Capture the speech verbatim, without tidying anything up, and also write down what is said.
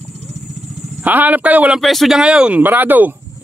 Hahanap kayo, walang peso dyan ngayon. Barado.